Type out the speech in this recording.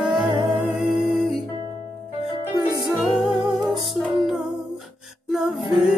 Prezans ou nan lavi.